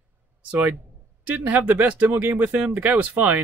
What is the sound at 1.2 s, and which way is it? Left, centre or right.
Speech, right.